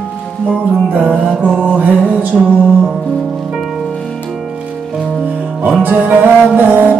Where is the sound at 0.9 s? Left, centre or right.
Right.